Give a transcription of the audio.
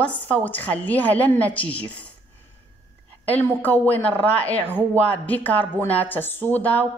الوصفة وتخليها لما تجف. المكون الرائع هو بيكربونات الصودا.